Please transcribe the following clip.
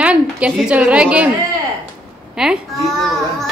कैसे चल रहा है गेम? हैं?